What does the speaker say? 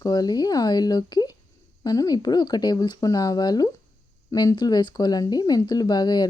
ఆయిల్లోకి మనం ఇప్పుడు 1 టేబుల్ స్పూన్ ఆవాలు, మెంతులు వేసుకోవాలండి. మెంతులు బాగా.